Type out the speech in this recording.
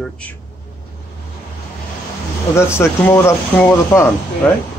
Church. Oh, that's the Kumoda Pond, right?